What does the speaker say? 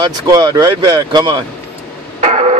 Squad, right back. Come on.